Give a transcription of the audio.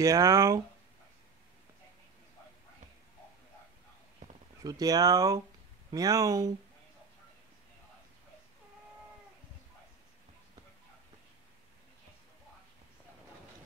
条，薯条，喵。